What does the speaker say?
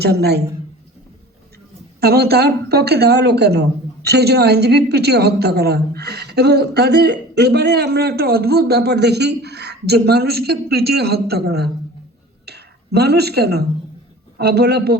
নাই এবং তার পক্ষে দাঁড়ালো কেন, সেই জন্য আইনজীবী পিটিয়ে হত্যা করা। এবং তাদের এবারে আমরা একটা অদ্ভুত ব্যাপার দেখি যে মানুষকে পিটিয়ে হত্যা করা, মানুষ কেন, অবলা।